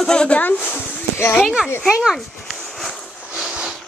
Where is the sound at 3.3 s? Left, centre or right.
Centre.